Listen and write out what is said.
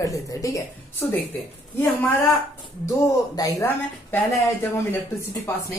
कर लेते हैं, ठीक है। सो देखते हैं, ये हमारा दो डायग्राम है। पहला है जब हम इलेक्ट्रिसिटी पास नहीं।